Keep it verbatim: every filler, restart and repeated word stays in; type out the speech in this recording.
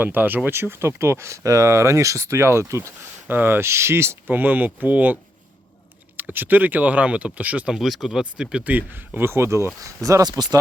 Навантажувачів. Тобто е, раніше стояли тут е, шість, по-моєму, по чотири кілограми, тобто щось там близько двадцяти п'яти виходило. Зараз поставили.